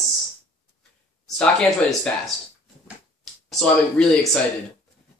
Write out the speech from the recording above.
Stock Android is fast, so I'm really excited.